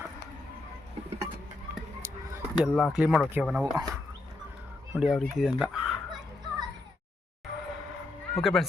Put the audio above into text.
ಎಲ್ಲ ಕ್ಲೀನ್ ಮಾಡ್ಬೇಕು ಇವಾಗ ನಾವು. ನೋಡಿ ಯಾವ ರೀತಿ ಇದೆ ಅಂತ. Okay friends.